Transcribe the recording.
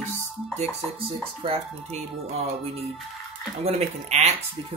Stick 6 6 crafting table. We need. I'm gonna make an axe because.